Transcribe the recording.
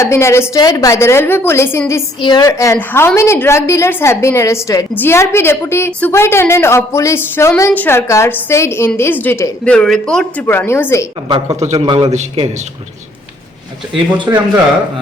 Have been arrested by the railway police in this year and how many drug dealers have been arrested? GRP Deputy Superintendent of Police Shoman Sarkar said in this detail. Bureau Report, Tripura News 8. বা কতজন বাংলাদেশিকে arrest করেছে? আচ্ছা, এই বছরে আমরা